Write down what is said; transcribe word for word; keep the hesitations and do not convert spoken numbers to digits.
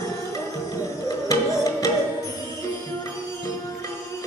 (no speech)